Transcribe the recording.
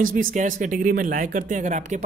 भी इस cash category में लाइक करते हैं। अगर आपके